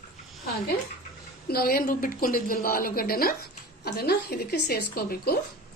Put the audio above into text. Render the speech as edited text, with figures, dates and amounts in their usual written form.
ಹಾಗೆ ನಾವೇನು ರುಬ್ಬಿಟ್ಕೊಂಡಿದ್ವಲ್ವ ಆಲೂಗಡ್ಡೆನ, ಅದನ್ನು ಇದಕ್ಕೆ ಸೇರಿಸ್ಕೋಬೇಕು.